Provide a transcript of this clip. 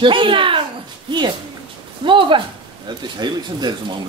Helix. Hier. Move. Het is Helix en Denzel.